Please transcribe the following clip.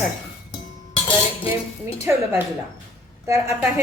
तर हे मी ठेवलं बाजूला. तर आता हे.